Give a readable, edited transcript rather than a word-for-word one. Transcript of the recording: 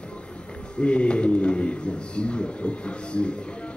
Et bien sûr, officier.